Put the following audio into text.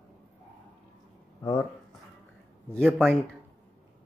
और ये पॉइंट।